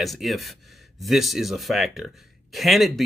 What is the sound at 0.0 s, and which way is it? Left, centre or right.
Speech, centre.